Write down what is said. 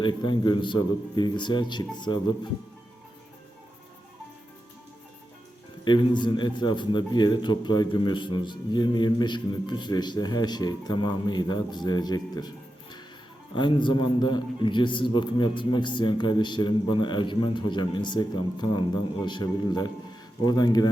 Ekran görüntüsü alıp, bilgisayar çıktısı alıp evinizin etrafında bir yere toprağa gömüyorsunuz. 20-25 günlük bir süreçte her şey tamamıyla düzelecektir. Aynı zamanda ücretsiz bakım yaptırmak isteyen kardeşlerim bana Ercüment Hocam Instagram kanalından ulaşabilirler. Oradan gelen